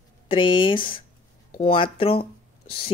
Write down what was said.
3, 4,